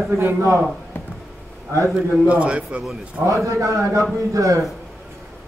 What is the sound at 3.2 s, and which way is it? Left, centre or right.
A man's voice, right.